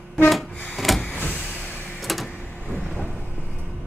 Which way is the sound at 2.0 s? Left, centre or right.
Centre.